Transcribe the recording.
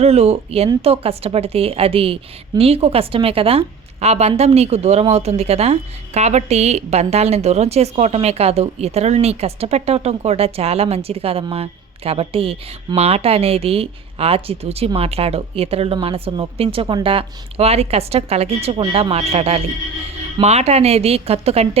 ఇతరులు ఎంతో కష్టపడితే అది నీకు కష్టమే కదా, ఆ బంధం నీకు దూరం అవుతుంది కదా. కాబట్టి బంధాలని దూరం చేసుకోవటమే కాదు, ఇతరుల్ని కష్టపెట్టడం కూడా చాలా మంచిది కాదమ్మా. కాబట్టి మాట అనేది ఆచితూచి మాట్లాడు. ఇతరుల మనసు నొప్పించకుండా, వారి కష్టం కలిగించకుండా మాట్లాడాలి. మాట అనేది కత్తు కంటే.